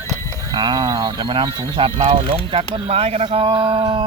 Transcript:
อ้าวจะมานำฝูงสัตว์เราลงจากต้นไม้กันนะครับ